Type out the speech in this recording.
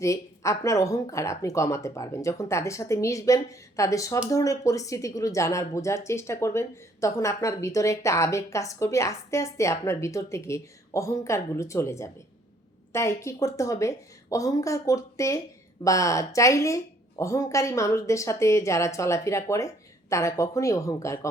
আপনার অহংকার আপনি কমাতে পারবেন। যখন তাদের সাথে মিশবেন, তাদের সব ধরনের পরিস্থিতিগুলো জানার বোঝার চেষ্টা করবেন, তখন আপনার ভিতরে একটা আবেগ কাজ করবে, আস্তে আস্তে আপনার ভিতর থেকে অহংকারগুলো চলে যাবে। তাই কি করতে হবে? অহংকার করতে বা চাইলে অহংকারী মানুষদের সাথে যারা চলাফেরা করে তারা কখনোই অহংকার।